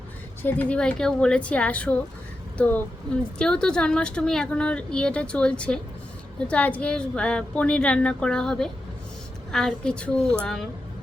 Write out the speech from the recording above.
সে দিদিভাইকেও বলেছি আসো। তো যেহেতু জন্মাষ্টমী এখনও ইয়েটা চলছে, তো আজকে পনির রান্না করা হবে আর কিছু।